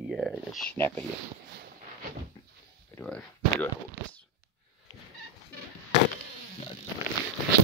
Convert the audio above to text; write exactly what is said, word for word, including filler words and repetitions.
Uh, snapper here. How do I, how do I hold this? No, just right here.